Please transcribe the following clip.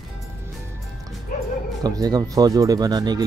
कम से कम 100 जोड़े बनाने के।